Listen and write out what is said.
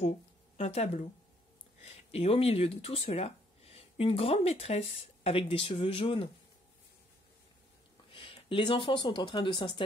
Un tableau. Et au milieu de tout cela, une grande maîtresse avec des cheveux jaunes. Les enfants sont en train de s'installer.